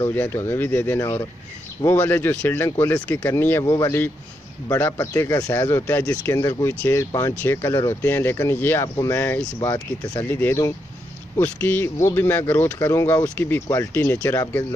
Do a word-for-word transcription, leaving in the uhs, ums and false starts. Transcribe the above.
हो जाए तो हमें भी दे देना। और वो वाले जो सीडलिंग कोलियस की करनी है, वो वाली बड़ा पत्ते का साइज़ होता है जिसके अंदर कोई छः पाँच छः कलर होते हैं। लेकिन ये आपको मैं इस बात की तसल्ली दे दूँ, उसकी वो भी मैं ग्रोथ करूँगा, उसकी भी क्वालिटी नेचर आपके।